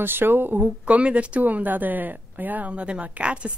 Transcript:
Show, hoe kom je ertoe om dat in elkaar te